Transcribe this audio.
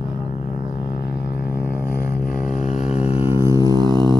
(no speech)